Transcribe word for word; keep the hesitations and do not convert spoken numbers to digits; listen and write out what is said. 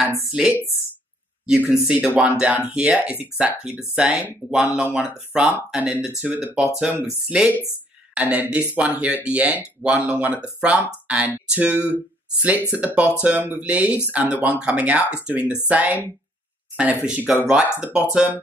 and slits. You can see the one down here is exactly the same, one long one at the front and then the two at the bottom with slits. And then this one here at the end, one long one at the front and two slits at the bottom with leaves, and the one coming out is doing the same. And if we should go right to the bottom,